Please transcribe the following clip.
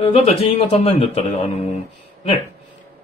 だったら人員が足んないんだったら、ね、